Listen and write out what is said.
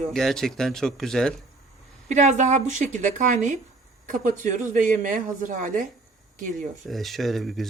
Gerçekten çok güzel. Biraz daha bu şekilde kaynayıp kapatıyoruz ve yemeğe hazır hale geliyor. Şöyle bir güzel.